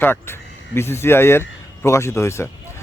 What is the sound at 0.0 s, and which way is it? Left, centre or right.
Speech, left.